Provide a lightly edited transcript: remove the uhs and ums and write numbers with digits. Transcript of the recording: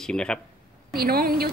ชิมเลยครับ อีน้องอยู่